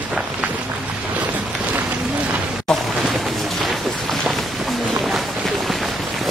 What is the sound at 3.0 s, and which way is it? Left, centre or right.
Boat, centre.